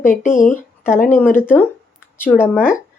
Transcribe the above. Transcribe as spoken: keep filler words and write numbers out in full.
పెట్టి తల నిమురుతూ, చూడమ్మా.